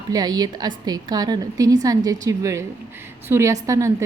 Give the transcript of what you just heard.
आपल्या येत असते, कारण तिन्ही सांजेची वेळ सूर्यास्तानंतर.